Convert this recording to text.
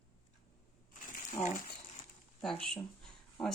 От. Так що.